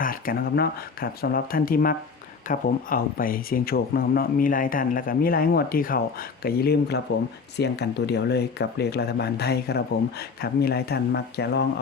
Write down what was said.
ลาดกันนะครับเนาะครับสำหรับท่านที่มักครับผมเอาไปเสี่ยงโชคนะครับเนาะมีหลายท่านแล้วก็มีหลายงวดที่เขาก็อย่าลืมครับผมเสี่ยงกันตัวเดียวเลยกับเลขรัฐบาลไทยครับผมครับมีหลายท่านมักจะลอง